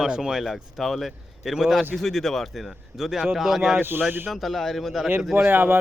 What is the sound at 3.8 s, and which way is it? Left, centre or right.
Speech, right.